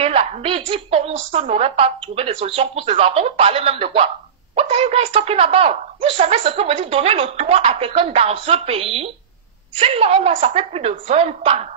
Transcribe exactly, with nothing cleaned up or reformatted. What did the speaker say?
Là, Lady Ponce n'aurait pas trouvé de solution pour ses enfants. Vous parlez même de quoi? What are you guys talking about? Vous savez ce que veut dire donner le toit à quelqu'un dans ce pays? Celle-là, là, ça fait plus de vingt ans.